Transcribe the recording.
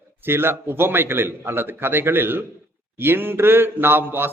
சில உவமைகளில் அல்லது கதைகளில் இன்று நாம்.